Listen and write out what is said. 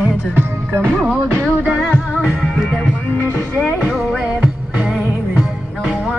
To come hold you down, be that one to share your everything. No one.